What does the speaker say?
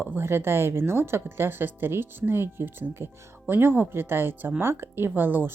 Виглядає віночок для шестирічної дівчинки. У нього вплітаються мак і волошки.